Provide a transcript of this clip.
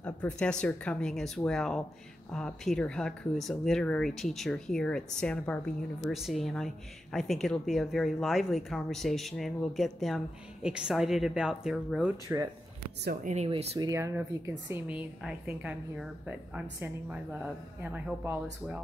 A professor coming as well, Peter Huck, who is a literary teacher here at Santa Barbara University, and I think it'll be a very lively conversation, and we'll get them excited about their road trip. So anyway, sweetie, I don't know if you can see me. I think I'm here, but I'm sending my love, and I hope all is well.